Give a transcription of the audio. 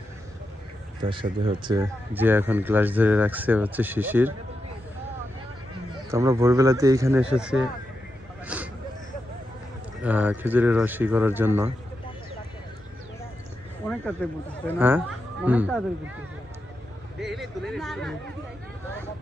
তার সাথে হচ্ছে যে এখন গ্লাস ধরে রাখছে হচ্ছে শিশির। তো আমরা ভোরবেলাতে এইখানে এসেছি খেজুরের রসই করার জন্য। অনেক তাড়াতাড়ি পড়তেছে না? হ্যাঁ। অনেক তাড়াতাড়ি পড়তেছে।